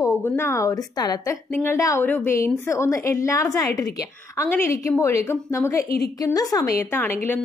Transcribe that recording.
പോകുന്ന ആ ഒരു സ്ഥലത്ത് നിങ്ങളുടെ ആ ഒരു വെയിൻസ് ഒന്ന് എൻലാർജ് ആയിട്ടിരിക്കുക. അങ്ങനെ ഇരിക്കുമ്പോഴേക്കും നമുക്ക് ഇരിക്കുന്ന സമയത്താണെങ്കിലും